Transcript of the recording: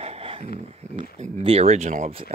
The original of